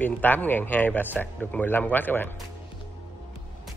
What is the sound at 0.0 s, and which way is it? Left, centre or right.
Speech, centre.